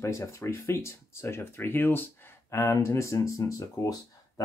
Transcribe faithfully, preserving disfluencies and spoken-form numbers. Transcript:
Basically have three feet, so you have three heels, and in this instance, of course,